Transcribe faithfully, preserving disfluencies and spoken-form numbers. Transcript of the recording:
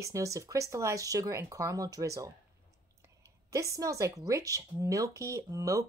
Notes of crystallized sugar and caramel drizzle. This smells like rich, milky mocha.